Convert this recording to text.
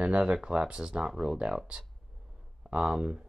Another collapse is not ruled out.